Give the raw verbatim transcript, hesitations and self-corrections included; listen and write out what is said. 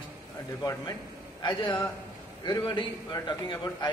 Department. As uh, everybody were talking about.